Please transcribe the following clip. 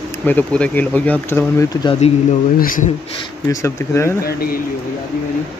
मैं तो पूरा गीला हो गया, अब तरमान में तो ज़्यादा ही गीले हो गए वैसे। ये सब दिख रहा है ना, पैंट गीली हो गई आधी मेरी।